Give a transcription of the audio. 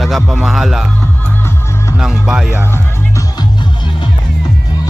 Tagapamahala ng bayan.